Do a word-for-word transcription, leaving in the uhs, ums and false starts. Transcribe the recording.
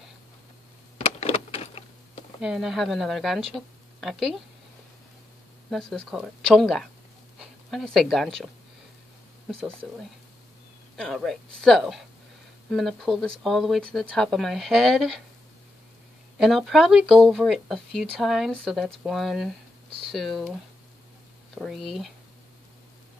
And I have another gancho aquí. That's what it's called. Chonga. Why did I say gancho? I'm so silly. Alright, so I'm going to pull this all the way to the top of my head. And I'll probably go over it a few times. So that's one, two, three,